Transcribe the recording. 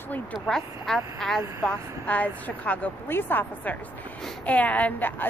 Dressed up as Chicago police officers, and